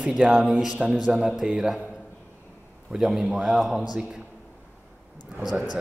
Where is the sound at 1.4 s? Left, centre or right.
Centre.